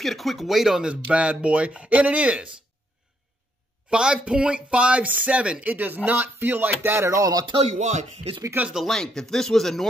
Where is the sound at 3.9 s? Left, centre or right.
Centre; by 7.0 s right.